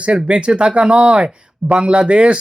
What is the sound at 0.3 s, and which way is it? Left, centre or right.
Speech, right.